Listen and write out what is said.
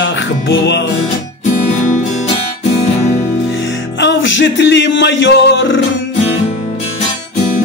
Бува. А в житлі майор.